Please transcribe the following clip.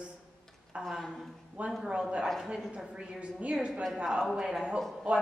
One girl that I played with her for years and years, but I thought, oh wait, I hope, oh, I